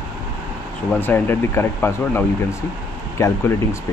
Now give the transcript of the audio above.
So once I entered the correct password, now you can see calculating space.